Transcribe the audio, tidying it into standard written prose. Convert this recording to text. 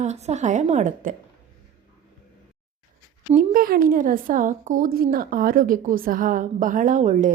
ಸಹಾಯ ಮಾಡುತ್ತೆ. ನಿಂಬೆಹಣ್ಣಿನ ರಸ ಕೂದಲಿನ ಆರೋಗ್ಯಕ್ಕೂ ಸಹ ಬಹಳ ಒಳ್ಳೆಯದು.